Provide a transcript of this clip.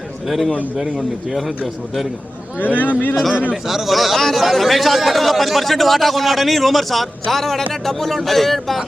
ధైర్యంగా ఉండి, ధైర్యంగా ఉండి, చేయాల్సిన చేస్తాం ధైర్యంగా. రమేష్ హాస్పిటల్లో 10% వాటా కొన్నాడని rumour sir. Sir, వాడి డబ్బులు ఉంటాయి.